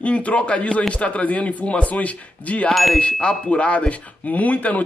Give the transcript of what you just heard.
Em troca disso, a gente está trazendo informações diárias, apuradas, muita notícia.